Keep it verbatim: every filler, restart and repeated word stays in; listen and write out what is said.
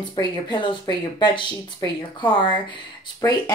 Spray your pillow, spray your bed sheet, spray your car, spray.